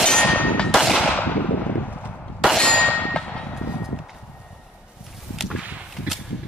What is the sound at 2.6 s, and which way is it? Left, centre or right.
Clang, centre.